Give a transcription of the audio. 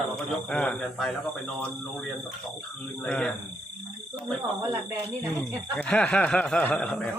เราก็ยกขบวนกันไปแล้วก็ไปนอนโรงเรียนสัก2 คืนอะไรเงี้ย นึกออกว่าหลักแดนนี่นะ อืม หลักแดน